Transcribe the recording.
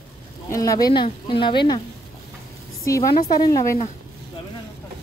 En la avena, en la avena. Sí, van a estar en la avena. La avena no está.